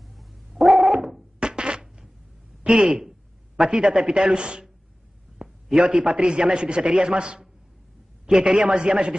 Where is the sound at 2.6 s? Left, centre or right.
Right.